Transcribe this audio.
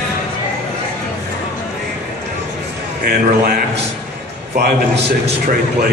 And relax. 5 and 6 trade play.